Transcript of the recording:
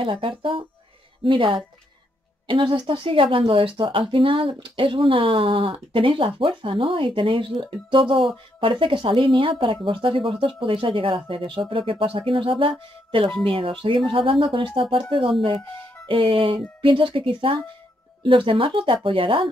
La carta, mirad, nos está sigue hablando de esto. Al final es una... Tenéis la fuerza, ¿no? Y tenéis todo, parece que se alinea para que vosotras y vosotros podéis llegar a hacer eso. Pero ¿qué pasa? Aquí nos habla de los miedos. Seguimos hablando con esta parte donde piensas que quizá los demás no te apoyarán.